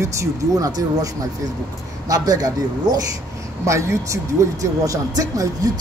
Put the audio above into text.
YouTube the way una take rush my Facebook. Na beg I dey rush my YouTube the way you take rush am. Take my YouTube.